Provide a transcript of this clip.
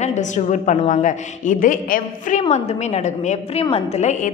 Distribute பண்ணுவாங்க. இது every மந்த்துமே நடக்கும். எவ்ரி மந்தில்.